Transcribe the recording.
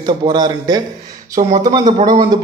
போகிறாருன்ட்டு. So மொத்தமாக இந்த படம் வந்து.